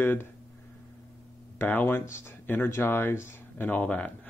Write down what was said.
Balanced, energized, and all that.